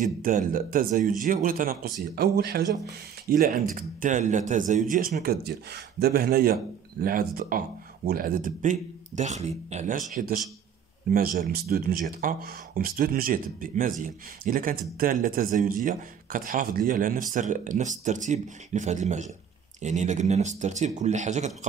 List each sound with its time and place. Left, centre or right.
0.0 s speech: right